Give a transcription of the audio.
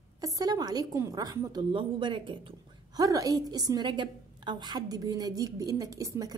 السلام عليكم ورحمة الله وبركاته. هل رأيت اسم رجب أو حد بيناديك بإنك اسمك؟